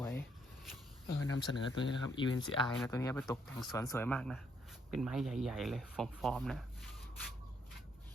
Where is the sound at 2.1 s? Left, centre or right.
Centre.